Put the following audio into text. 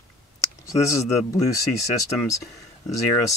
So this is the Blue Sea Systems 0.